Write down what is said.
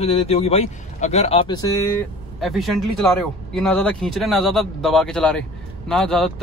दे देती होगी भाई। अगर आप इसे एफिशिएंटली चला रहे हो, ये ना ज़्यादा खींच रहे, ना ज़्यादा दबा के चला रहे, ना ज़्यादा।